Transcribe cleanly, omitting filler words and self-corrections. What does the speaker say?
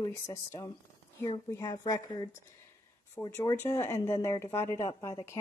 System. Here we have records for Georgia, and then they're divided up by the